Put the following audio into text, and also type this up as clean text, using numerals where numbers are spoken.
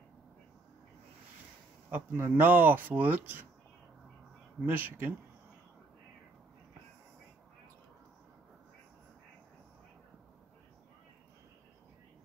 Up in the Northwoods, Michigan.